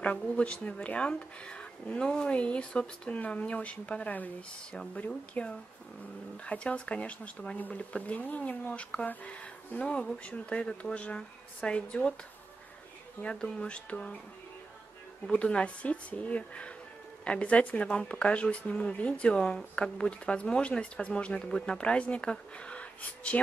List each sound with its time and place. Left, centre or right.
0.4 s speech: left
13.2 s speech: centre
15.3 s speech: centre